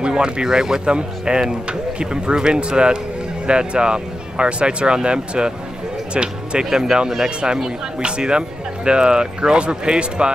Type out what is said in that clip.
We want to be right with them and keep improving so that our sights are on them to take them down the next time we see them. The girls were paced by